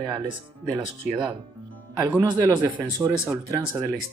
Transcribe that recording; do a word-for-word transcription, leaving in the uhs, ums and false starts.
Reales de la sociedad. Algunos de los defensores a ultranza de la.